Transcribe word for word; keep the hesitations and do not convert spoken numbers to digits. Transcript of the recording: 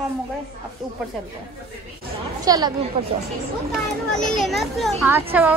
हम हो गए, अब तो ऊपर चलते हैं। चल अभी ऊपर चल। वो कार वाले लेना तो। हाँ अच्छा बाबा।